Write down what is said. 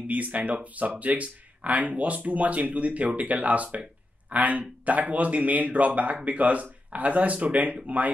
These kind of subjects and was too much into the theoretical aspect. And that was the main drawback, because as a student, my